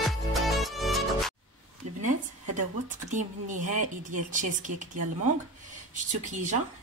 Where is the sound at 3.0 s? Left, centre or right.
Right.